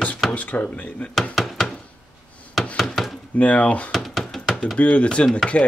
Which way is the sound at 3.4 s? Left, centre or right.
Left.